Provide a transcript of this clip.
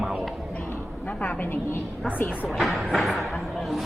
เมา นี่หน้าตาเป็นอย่างนี้ ก็สีสวยนะสีสันบันเทิง